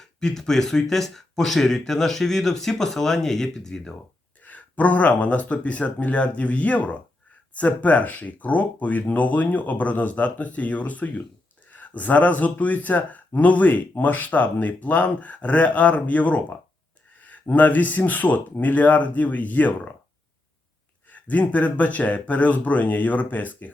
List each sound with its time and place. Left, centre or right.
0.0 s speech: centre
4.4 s speech: left
21.1 s speech: left